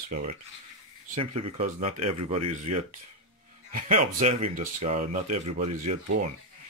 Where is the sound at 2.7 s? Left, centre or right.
Right.